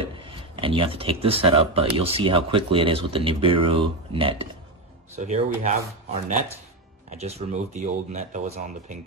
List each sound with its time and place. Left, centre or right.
0.0 s speech: centre
7.1 s speech: centre